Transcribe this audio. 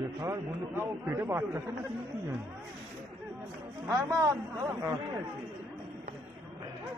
আর বন্ধু পেটে বাচ্চা আছে না কি জানি।